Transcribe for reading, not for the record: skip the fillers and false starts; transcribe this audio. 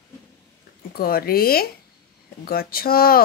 ଗରେ ଗଛ।